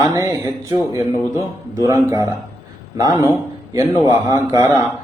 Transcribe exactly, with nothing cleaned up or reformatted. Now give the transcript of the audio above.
ನಾನೇ ಹೆಚ್ಚು ಎನ್ನುವುದು ದುರಹಂಕಾರ. ನಾನು ಎನ್ನುವ ಅಹಂಕಾರ.